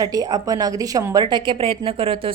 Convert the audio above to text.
आपण अगदी 100% प्रयत्न करत असतो.